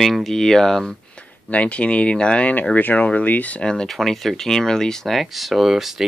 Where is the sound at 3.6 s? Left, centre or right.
Centre.